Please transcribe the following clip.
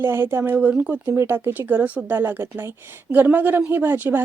आहे, त्यामुळे वरून कोथिंबीर टाकायची गरजसुद्धा लागत नाही. गरमागरम ही भाजी.